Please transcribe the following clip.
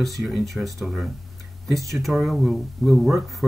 Your interest to learn. This tutorial will work for